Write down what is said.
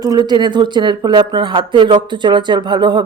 তুলে টেনে ধরছেন, এর ফলে আপনার হাতের রক্ত চলাচল ভালো হবে।